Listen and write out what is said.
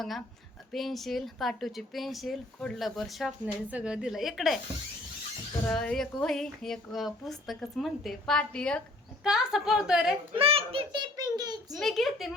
बघा, pencil, पाटूची pencil, खोडलबर, sharpener सगळं दिलं इकडे. तर एक वही, एक पुस्तकच म्हणते, पाटी एक. का असं पळतोय रे? मी घेते.